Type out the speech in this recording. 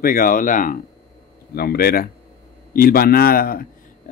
Pegado la hombrera, hilvanada.